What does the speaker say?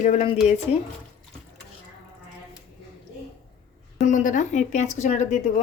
বলে আমি দিয়েছি। বন্ধুরা, এই পেঁয়াজ কুচানোটা দিয়ে দেবো।